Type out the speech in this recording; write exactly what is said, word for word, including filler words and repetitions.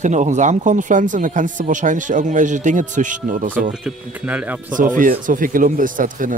Drin auch ein Samenkornpflanze und da kannst du wahrscheinlich irgendwelche Dinge züchten oder so. Kommt bestimmt ein Knallerbse raus. So viel, so viel Gelumpe ist da drin.